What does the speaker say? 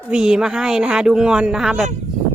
หวีมาให้นะคะ ดูงอนนะคะ แบบ